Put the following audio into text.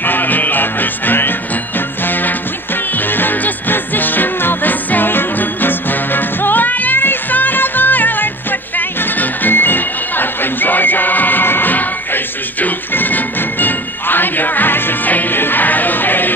Model of restraint. With the even disposition of a saint. Let any son of violence would faint. But when Georgia faces Duke, I'm your agitated, addle-headed.